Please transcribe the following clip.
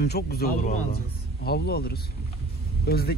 Çok güzel olur Havlu mu vallahi. alacağız? Havlu alırız. Özdek.